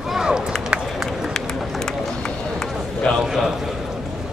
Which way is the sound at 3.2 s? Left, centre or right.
Centre.